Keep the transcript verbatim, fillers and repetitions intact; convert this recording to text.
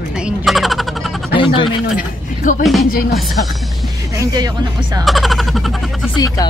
Na-enjoy ako. Ay, ang dami nun. Ikaw pa yung na-enjoy ng Osaka. Na-enjoy ako ng Osaka. Sisi ikaw.